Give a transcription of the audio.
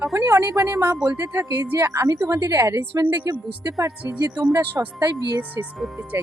তখনই অনির্বাণের মা বলতে থাকে যে আমি তোমাদের অ্যারেঞ্জমেন্ট দেখে বুঝতে পারছি যে তোমরা সস্তায় বিয়ে শেষ করতে চাই।